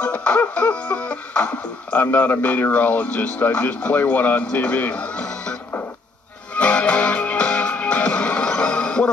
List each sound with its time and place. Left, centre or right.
0.0 s music: centre